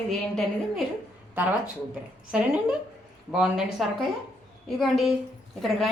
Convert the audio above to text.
ఏంటనేది మీరు తర్వాత చూద్దరు, సరేనండి. బాగుందండి సొరకాయ. ఇదిగోండి ఇక్కడ.